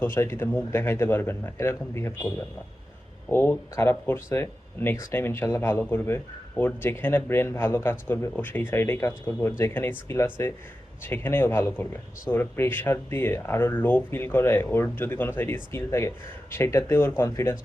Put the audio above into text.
সোসাইটিতে মুখ দেখাইতে পারবেন না, এরকম বিহেভ করবেন না। ও খারাপ করছে, নেক্সট টাইম ইনশাল্লাহ ভালো করবে। ওর যেখানে ব্রেন ভালো কাজ করবে, ও সেই সাইডেই কাজ করবে। ওর যেখানে স্কিল আছে, সেখানেই ও ভালো করবে। সো ওর প্রেশার দিয়ে আরও লো ফিল করায়, ওর যদি কোনো সাইডে স্কিল থাকে, সেটাতে ওর কনফিডেন্স।